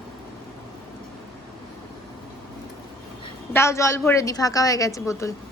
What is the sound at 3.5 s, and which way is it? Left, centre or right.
A woman's voice, centre.